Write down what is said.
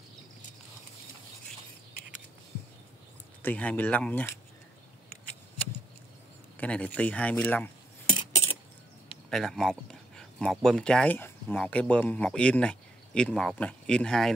T25 nha. Cái này thì T25. Đây là một bơm trái, một cái bơm, một in này, in 1 này, in 2.